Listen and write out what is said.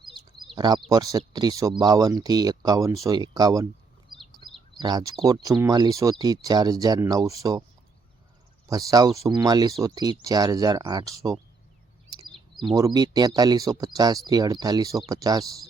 Rapar 3652થી 5151, Rajkot 4400થી 4900, ભસાવ 4400થી 4800, Morbi 4350થી 4850.